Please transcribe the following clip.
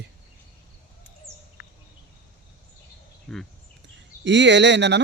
ಈ ಎಲೆಯಿಂದ ನಾನು.